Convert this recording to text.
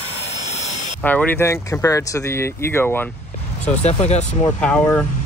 All right, what do you think compared to the Ego one? So it's definitely got some more power.